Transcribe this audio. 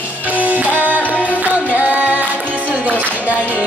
なんとなく過ごしたい。